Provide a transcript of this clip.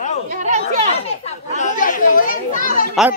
Ah,